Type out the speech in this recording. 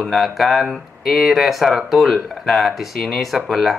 Menggunakan eraser tool. Nah, di sini sebelah